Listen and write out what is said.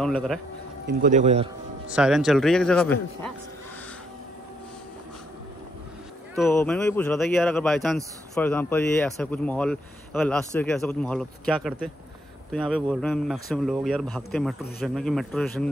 लग रहा है। इनको देखो यार, सायरन चल रही है एक जगह पे। तो मैं वही पूछ रहा था कि यार अगर by chance for example ये ऐसा कुछ माहौल, अगर लास्ट ईयर के ऐसा कुछ माहौल हो तो क्या करते? तो यहाँ पे बोल रहे हैं मैक्सिमम लोग यार भागते हैं मेट्रो स्टेशन में कि मेट्रो स्टेशन।